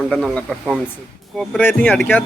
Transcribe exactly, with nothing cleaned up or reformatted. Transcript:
ഉണ്ടെന്നുള്ള performance. Copywriting അടിക്കാത്ത.